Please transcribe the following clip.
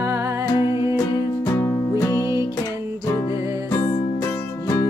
We can do this. You.